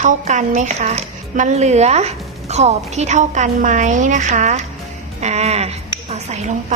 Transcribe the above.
เท่ากันไหมคะ มันเหลือขอบที่เท่ากันไหมนะคะ เอาใส่ลงไป